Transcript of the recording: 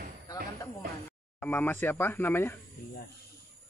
Kalau kentang gimana? Mama siapa namanya? Iya.